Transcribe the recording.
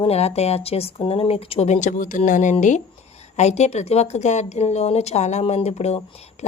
ఎలా తయారు చేసుకున్నానో మీకు చూపించబోతున్నానండి. అయితే ప్రతి ఒక్క గార్డెన్లోనూ చాలామంది ఇప్పుడు.